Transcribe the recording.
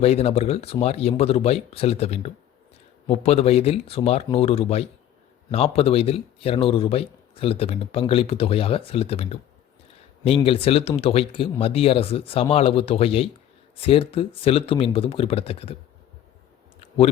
வயது நபர்கள் சுமார் 80 ரூபாய் செலுத்த வேண்டும். 30 வயதில் சுமார் 100 ரூபாய், 40 வயதில் 200 ரூபாய் செலுத்த வேண்டும். பங்களிப்பு தொகையாக செலுத்த வேண்டும். நீங்கள் செலுத்தும் தொகைக்கு மத்திய அரசு சம அளவு தொகையை சேர்த்து செலுத்தும் என்பதும் குறிப்பிடத்தக்கது.